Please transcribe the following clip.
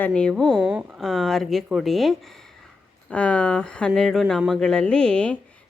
ನೀವು ಅರ್ಘ್ಯ ಕೊಡಿ. 12 ನಾಮಗಳಲ್ಲಿ.